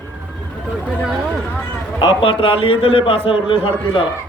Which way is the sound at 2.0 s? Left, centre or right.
Left.